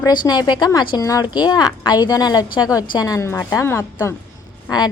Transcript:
Operation అయిపోయాక మా చిన్నోడికి 5వ నెల వచ్చాక వచ్చానమాట. మొత్తం.